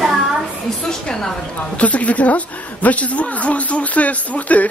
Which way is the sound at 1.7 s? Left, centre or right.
Left.